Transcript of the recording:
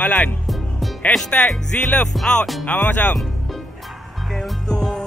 Soalan. #ZLoveOut. Apa macam? Okay, untuk